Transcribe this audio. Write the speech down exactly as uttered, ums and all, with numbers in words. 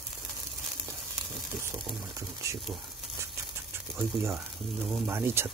또 소금을 좀 치고, 어이구야, 너무 많이 쳤다.